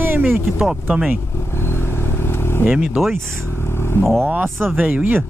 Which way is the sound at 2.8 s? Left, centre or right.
Centre.